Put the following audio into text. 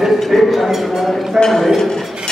This big Chinese American family.